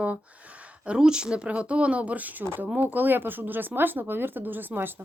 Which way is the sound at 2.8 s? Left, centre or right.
Right.